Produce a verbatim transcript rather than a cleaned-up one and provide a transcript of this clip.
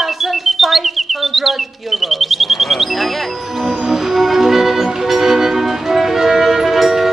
thousand five hundred euros. Yeah, yeah.